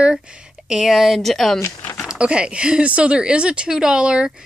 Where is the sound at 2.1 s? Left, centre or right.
Centre.